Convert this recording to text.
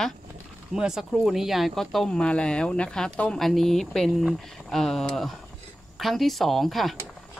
เมื่อสักครู่นี้ยายก็ต้มมาแล้วนะคะ ต้มอันนี้เป็น ครั้งที่สองค่ะ